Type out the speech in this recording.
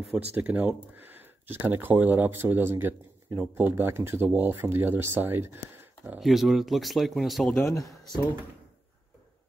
Foot sticking out. Just kind of coil it up so it doesn't get, pulled back into the wall from the other side. Here's what it looks like when it's all done. So.